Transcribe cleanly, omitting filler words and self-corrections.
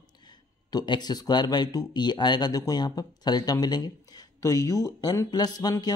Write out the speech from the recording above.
तो x square by 2 ये आएगा। देखो यहाँ पर सारे टर्म मिलेंगे, तो u n plus 1 क्या।